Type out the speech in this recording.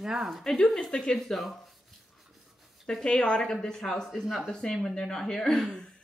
Yeah. I do miss the kids though. The chaotic of this house is not the same when they're not here.